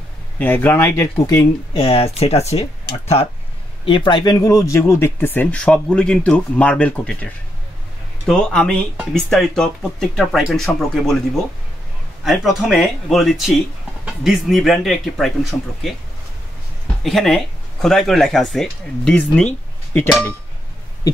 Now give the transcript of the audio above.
গ্রানাইটের cooking set আছে। অর্থাৎ এই ফ্রাই প্যানগুলো যেগুলো দেখতেছেন সবগুলো কিন্তু মার্বেল কোটেটের। তো আমি বিস্তারিত প্রত্যেকটা ফ্রাই প্যান সম্পর্কে বলে দিব। আমি প্রথমে বলে দিচ্ছি ডিজনি ব্র্যান্ডের একটি ফ্রাই প্যান সম্পর্কে। এখানে খোদাই করে লেখা আছে ডিজনি ইটালি।